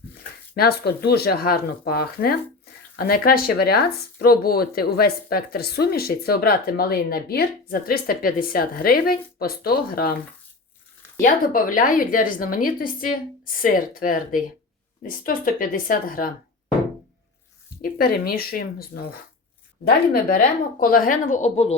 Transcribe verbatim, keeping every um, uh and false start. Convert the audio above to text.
М'яско дуже гарно пахне. А найкращий варіант спробувати увесь спектр сумішей – це обрати малий набір за триста п'ятдесят гривень по сто грам. Я додаю для різноманітності сир твердий, десь сто-сто п'ятдесят грам. І перемішуємо знову. Далі ми беремо колагенову оболонку.